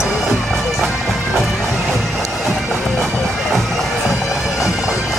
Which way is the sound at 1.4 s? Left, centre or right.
Centre.